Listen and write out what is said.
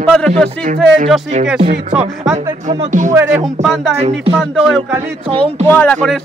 Padre, tú existes, yo sí que existo. Antes como tú eres un panda esnifando eucalipto o un koala con el